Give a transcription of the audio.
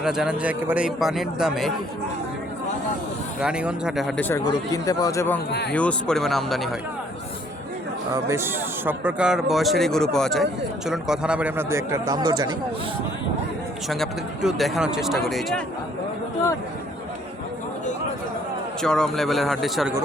আপনারা জানেন যে একেবারে এই পানির দামে রানীগঞ্জ হাটে হাড্ডিসার গরু কিনতে পাওয়া যায় এবং হিউজ পরিমাণ আমদানি হয়। বেশ সব প্রকার বয়সেরই গরু পাওয়া যায়। চলুন কথা না বলে আমরা দু একটা দাম দর জানি, সঙ্গে আপনাদের একটু দেখানোর চেষ্টা করি। এই যে চরম লেভেলের হাড্ডিসার গরু।